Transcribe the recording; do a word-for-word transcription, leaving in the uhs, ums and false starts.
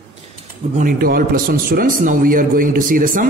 Good morning to all plus one students. Now we are going to see the sum.